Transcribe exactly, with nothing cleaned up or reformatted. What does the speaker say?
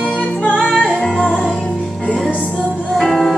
My life, yes, the blood.